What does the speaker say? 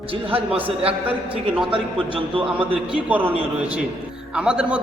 জিলহাজ মাসের 1 তারিখ থেকে 9 তারিখ পর্যন্ত আমাদের কি করণীয় রয়েছে? আমাদের মধ্যে।